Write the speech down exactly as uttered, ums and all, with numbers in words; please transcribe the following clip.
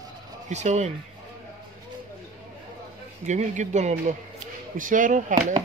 في ثواني. جميل جدا والله، وسعره على قد.